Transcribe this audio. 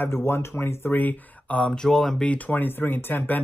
To 123. Joel Embiid 23 and 10. Ben